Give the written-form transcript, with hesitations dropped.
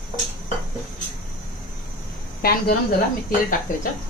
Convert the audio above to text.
Pan गरम झाला, मी तेल टाकते याच्यात.